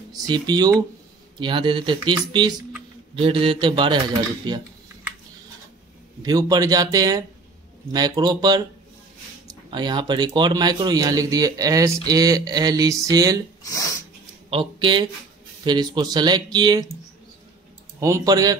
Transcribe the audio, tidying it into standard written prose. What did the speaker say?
CPU यहाँ दे देते 30 piece, rate दे देते 12,000 रुपया। व्यू पर जाते हैं, मैक्रो पर, और यहाँ पर रिकॉर्ड मैक्रो, यहाँ लिख दिए SALE sale, okay. फिर इसको सेलेक्ट किए, होम पर गए।